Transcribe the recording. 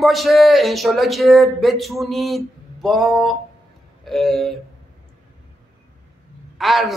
باشه، انشالله که بتونید با.